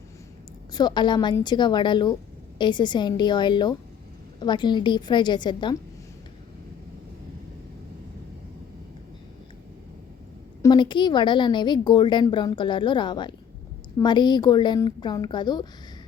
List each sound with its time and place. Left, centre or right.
0.7 s a woman's voice: centre
10.6 s a woman's voice: centre